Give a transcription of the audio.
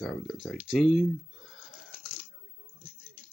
Tag team.